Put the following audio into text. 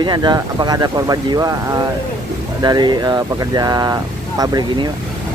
Ini apakah ada korban jiwa dari pekerja pabrik ini?